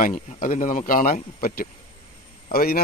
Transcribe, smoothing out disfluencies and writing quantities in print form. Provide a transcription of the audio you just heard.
വാങ്ങി അതിന്റെ നമുക്ക് കാണാൻ പറ്റും. അപ്പോൾ ഇതിനകത്ത്.